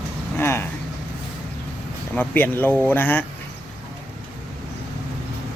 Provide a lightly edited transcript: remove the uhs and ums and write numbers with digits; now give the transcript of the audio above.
จะมาเปลี่ยนโลนะฮะ